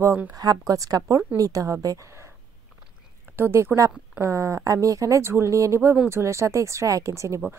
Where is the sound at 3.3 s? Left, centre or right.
Right.